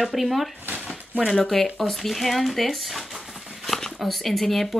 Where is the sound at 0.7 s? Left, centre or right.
Centre.